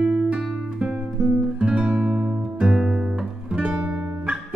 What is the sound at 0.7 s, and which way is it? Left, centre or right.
Guitar, centre.